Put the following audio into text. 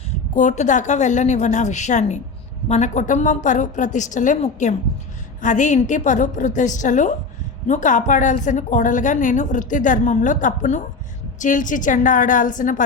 Court దాకా వెళ్ళనివ్వను ఆ విషయాన్ని. మన కుటుంబం పరువు ప్రతిష్టలే ముఖ్యం. అది ఇంటి పరువు ప్రతిష్టలను కాపాడాల్సిన కోడలుగా నేను వృత్తి ధర్మంలో తప్పును చీల్చి చెండాడాల్సిన.